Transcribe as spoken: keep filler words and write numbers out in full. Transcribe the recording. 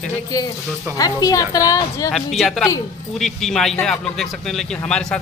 देखिए तो दोस्तों हम हैप्पी यात्रा, हैप्पी यात्रा पूरी टीम आई है, आप लोग देख सकते हैं। लेकिन हमारे साथ।